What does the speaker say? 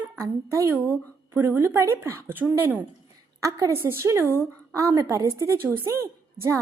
అంతయు పురుగులు పడి ప్రాకుచుండెను. అక్కడ శిష్యులు ఆమె పరిస్థితి చూసి.